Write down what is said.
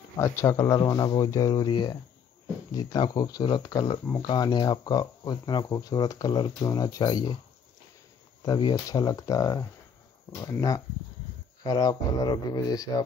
अच्छा कलर होना बहुत ज़रूरी है। जितना खूबसूरत कलर मकान है आपका, उतना खूबसूरत कलर भी होना चाहिए, तभी अच्छा लगता है, वरना ख़राब कलरों की वजह से आप।